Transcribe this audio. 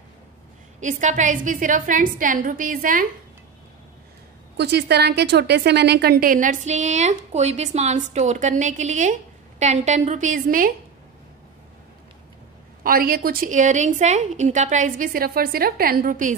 इसका प्राइस भी सिर्फ फ्रेंड्स 10 रुपीज़ है। कुछ इस तरह के छोटे से मैंने कंटेनर्स लिए हैं कोई भी सामान स्टोर करने के लिए 10-10 रुपीज़ में। और ये कुछ इयररिंग्स हैं, इनका प्राइस भी सिर्फ और सिर्फ 10 रुपीज़।